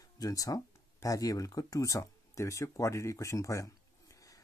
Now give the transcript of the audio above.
जुन छ भेरिएबलको 2 छ, त्यसपछि यो क्वाड्रेटिक इक्वेसन भयो।